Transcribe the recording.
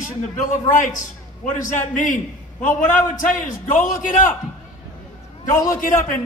The Bill of Rights. What does that mean? Well, what I would tell you is go look it up. Go look it up. And